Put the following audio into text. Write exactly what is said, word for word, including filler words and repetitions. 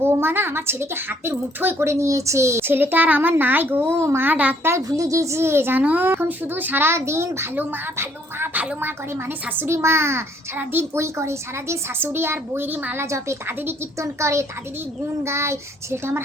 বৌমা না আমার ছেলেকে হাতের মুঠোয় করে নিয়েছে। ছেলেটা আর আমার নাই গো, মা ডাক্তার ভুলে গেছে জানো। এখন শুধু সারাদিন ভালো মা ভালো মা ভালো মা করে, মানে শাশুড়ি মা সারাদিন ওই করে, সারাদিন শাশুড়ি আর বইয়েরই মালা জপে, তাদেরই কীর্তন করে, তাদেরই গুণ গায়। ছেলেটা আমার।